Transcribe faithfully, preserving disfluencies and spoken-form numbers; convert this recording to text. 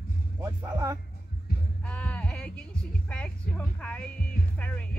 Pode falar. Ah, é Genshin Impact, Honkai Star Rail.